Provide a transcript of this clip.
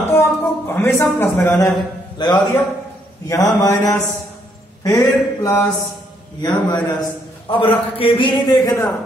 तो आपको हमेशा प्लस लगाना है, लगा दिया, यहां माइनस, फिर प्लस, यहां माइनस। अब रख के भी नहीं देखना।